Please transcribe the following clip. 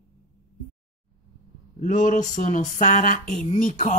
Loro sono Sara e Nicole.